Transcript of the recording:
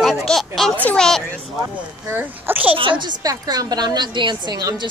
Let's get into it. Okay, so I'm just background, but I'm not dancing. I'm just